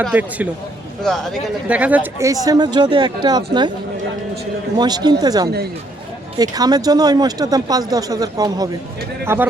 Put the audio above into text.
দেখছিল। দেখা যাচ্ছে এই সেমের যদি একটা আপনার মহিষ কিনতে যান, এই খামের জন্য ওই মহিষটার দাম 5-10 হাজার কম হবে। আবার।